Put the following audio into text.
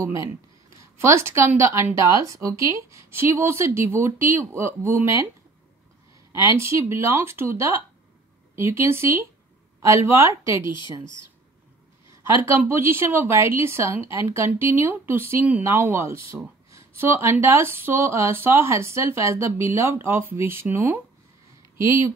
Woman. First come the Andals, okay. She was a devotee woman and she belongs to the, you can see, Alvar traditions. Her composition were widely sung and continue to sing now also. So Andal saw herself as the beloved of Vishnu. Here you